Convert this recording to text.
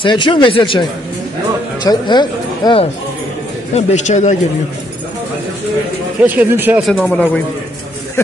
Sen içiyor musun Veysel çay? Yok. Çay, he? He. 5 çay daha geliyor. Keşke bir çay alsaydın amına koyayım.